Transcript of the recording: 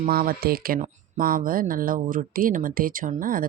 மாவை தேய்க்கணும். மாவை நல்லா உருட்டி நம்ம தேய்ச்சோன்னா அது.